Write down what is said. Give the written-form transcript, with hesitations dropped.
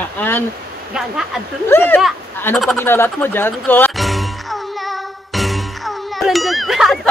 An. Gaga, adto na siya, ga. Ano pang ginahulat mo dyan ko?